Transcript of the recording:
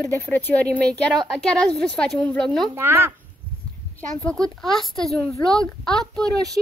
De frățiorii mei, chiar ați vrut să facem un vlog, nu? Da. Și am făcut astăzi un vlog apără și